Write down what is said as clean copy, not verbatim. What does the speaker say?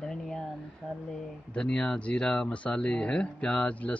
धनिया, मसाले, धनिया, जीरा, मसाले हैं, प्याज, लहसुन।